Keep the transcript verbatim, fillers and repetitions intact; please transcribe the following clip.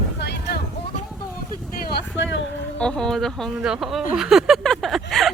저희는 오동도 등대에 왔어요. 어허, 저헝, 저헝.